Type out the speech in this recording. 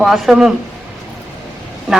பாசமும்.